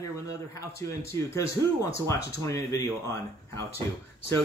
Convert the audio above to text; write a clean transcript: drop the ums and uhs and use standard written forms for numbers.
Here with another how-to in two, because who wants to watch a 20-minute video on how-to? So.